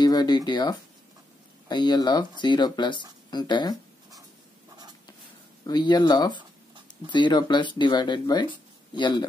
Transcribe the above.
D by dt of IL of 0 plus అంటే VL of 0 plus divided by L.